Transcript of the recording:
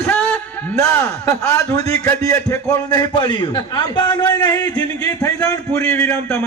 છે? ના, આજ સુધી કદી એ ઠેકોણું નહીં પડ્યું. આવવાનોય નહીં, જિંદગી થઈ જાય ને પૂરી વિરામ તમારી.